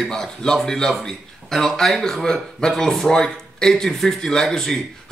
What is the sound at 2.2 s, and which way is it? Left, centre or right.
A man's voice, centre.